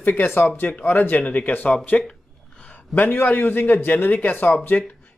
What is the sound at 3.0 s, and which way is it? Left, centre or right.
A man's voice, left.